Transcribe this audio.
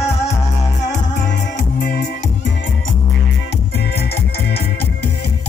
(no speech)